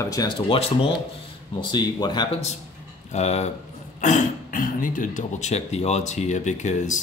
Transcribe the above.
Have a chance to watch them all, and we'll see what happens. I need to double check the odds here because